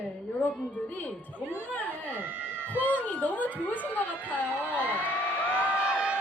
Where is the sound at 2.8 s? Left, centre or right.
Left.